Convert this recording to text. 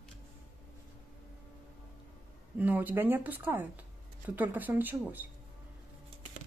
Но тебя не отпускают. Тут только все началось.